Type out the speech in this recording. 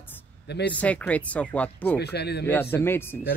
The medicine. Secrets of what book? Especially the Yeah, the medicine. Medicine.